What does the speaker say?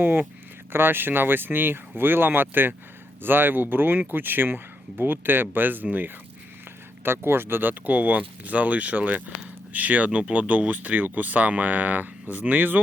Краще навесні виламати зайву бруньку, чим бути без них. Також додатково залишили ще одну плодову стрілку саме знизу.